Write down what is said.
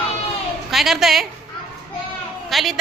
काय करताय? काय लिहिताय?